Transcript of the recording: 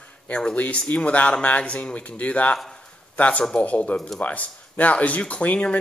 and release. Even without a magazine, we can do that. That's our bolt hold up device. Now, as you clean your